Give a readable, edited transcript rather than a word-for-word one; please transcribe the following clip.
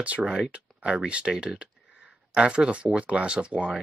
That's right, I restated. After the fourth glass of wine.